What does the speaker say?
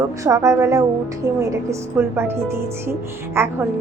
সকালবেলা উঠে মেয়েটাকে স্কুল পাঠিয়ে দিয়েছি। এখন।